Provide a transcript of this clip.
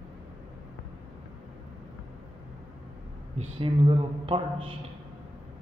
You seem a little parched.